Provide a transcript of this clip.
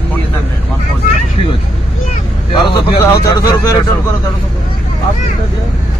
1400, 140। ଠିକ ଅଛି। 1250, ଆଉ 150 रुपया रिटर्न करो, 150। आप कितना दिया?